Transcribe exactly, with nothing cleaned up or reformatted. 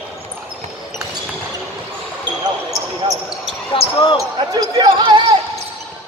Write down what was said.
That's you, Theo. High head.